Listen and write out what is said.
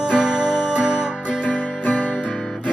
(no speech)